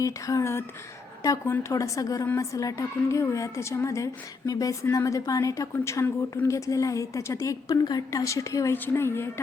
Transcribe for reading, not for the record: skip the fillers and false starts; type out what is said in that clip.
मीठ, हळद टाकून थोडासा गरम मसाला टाकून घेऊया. त्याच्यामध्ये मी बेसनामध्ये पाणी टाकून छान घोटून घेतलेलं आहे. त्याच्यात एक पण गाठ अशी ठेवायची नाही आहे.